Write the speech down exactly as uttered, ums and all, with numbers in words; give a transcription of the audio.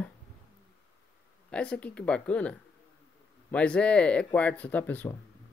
Essa aqui que bacana. Mas é, é quartzo, tá, pessoal?